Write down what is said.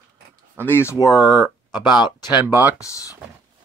And these were about 10 bucks.